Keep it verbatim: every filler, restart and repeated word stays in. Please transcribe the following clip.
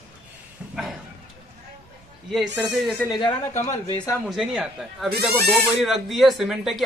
ये इस तरह से जैसे ले जा रहा ना कमल, वैसा मुझे नहीं आता है। अभी देखो दो बोरी रख दी है सीमेंट की।